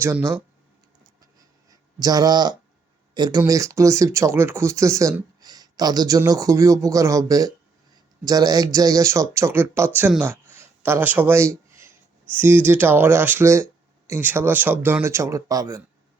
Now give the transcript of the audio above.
জন্য। যারা এরকম এক্সক্লুসিভ চকলেট খুঁজতেছেন তাদের জন্য খুবই উপকার হবে। যারা এক জায়গায় সব চকলেট পাচ্ছেন না, তারা সবাই সিএসডি টাওয়ারে আসলে ইনশাল্লাহ সব ধরনের চকলেট পাবেন।